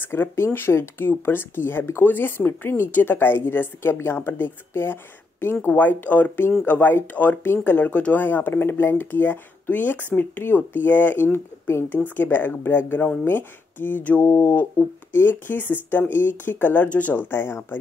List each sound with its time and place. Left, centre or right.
0.0 s speech: left
17.3 s speech: left